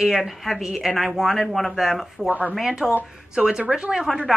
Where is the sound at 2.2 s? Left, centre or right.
Right.